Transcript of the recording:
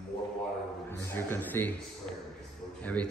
As you can see, everything.